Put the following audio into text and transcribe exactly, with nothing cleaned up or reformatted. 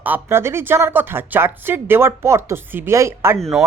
আপনাদেরই জানার কথা, চার্জশিট দেওয়ার পর তো সিবিআই আর।